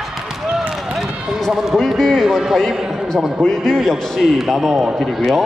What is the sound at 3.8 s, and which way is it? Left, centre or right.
A man's voice, centre.